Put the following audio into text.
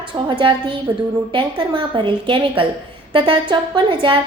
6,000થી વધુનું ટેન્કરમાં ભરેલ કેમિકલ તથા 54,000.